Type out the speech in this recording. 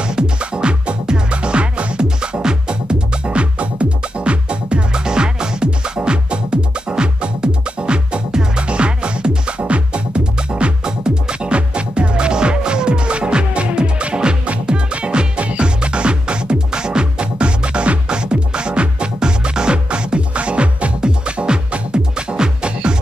(no speech)